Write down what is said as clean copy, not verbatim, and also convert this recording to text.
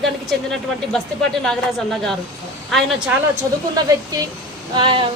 చెందినటువంటి బస్తిపాటి నాగరాజు అన్న గారు, ఆయన చాలా చదువుకున్న వ్యక్తి.